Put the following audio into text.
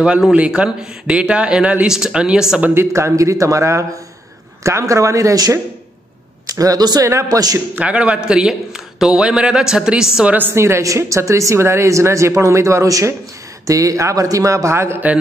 અહેવાલનું લેખન, data analyst, અન્ય સંબંધિત કામગીરી તમારા કામ કરવાની રહેશે. દોસ્તો, એના પછી આગળ વાત કરીએ તો વયમર્યાદા 36 વર્ષની રહેશે. 36થી વધારે એજના જે પણ ઉમેદવારો છે તે આ ભરતીમાં ભાગ.